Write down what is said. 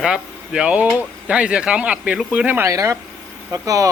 ครับ เดี๋ยวจะให้เสียคำอัดเปลี่ยนลูกปืนให้ใหม่นะครับ แล้วก็